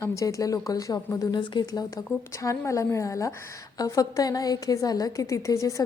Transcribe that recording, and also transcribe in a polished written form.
आमच्या इथल्या लोकल शॉपमधूनच घेतला होता. खूप छान मला मिळाला. फक्त आहे ना एक हे झालं की तिथे जे